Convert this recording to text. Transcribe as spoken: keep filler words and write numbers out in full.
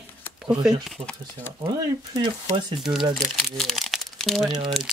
Profet. Recherche professionnelle. On a eu plusieurs fois ces deux-là d'affilée. Ouais.